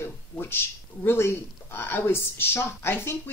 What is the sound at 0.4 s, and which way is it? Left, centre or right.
Speech, left.